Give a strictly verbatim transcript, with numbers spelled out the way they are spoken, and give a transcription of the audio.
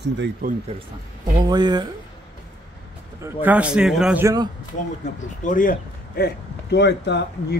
Mislim da je i to interesantno. Ovo je To je kasnije građeno. Komotna prostorija. E, to je ta njihova.